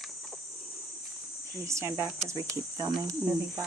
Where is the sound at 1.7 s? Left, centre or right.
Right.